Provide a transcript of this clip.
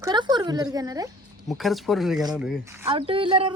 खरं four wheeler घेणार आहे? मग खरंच फोर व्हीलर घ्यायला लागलोय. अहो, टू व्हीलर.